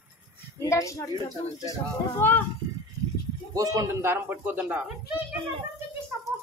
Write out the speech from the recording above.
పోసుకుంటున్న దారం పట్టుకోద్దండా.